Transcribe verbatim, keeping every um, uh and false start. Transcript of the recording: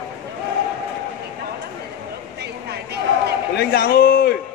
Lên Giang ơi.